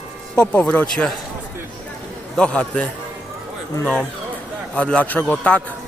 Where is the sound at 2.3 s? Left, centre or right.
Centre.